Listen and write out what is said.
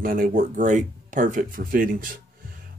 Man, they work great. Perfect for fittings.